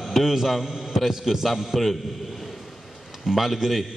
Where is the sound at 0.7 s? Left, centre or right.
Centre.